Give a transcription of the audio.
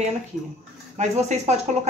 Vendo aqui. Mas vocês podem colocar.